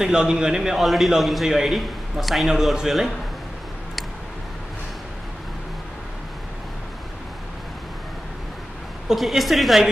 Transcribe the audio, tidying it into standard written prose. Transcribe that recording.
Login गर्ने, मेरो already login छ यो आइडी, म साइन आउट गर्छु यसलाई। ओके, यसरी तपाईँको।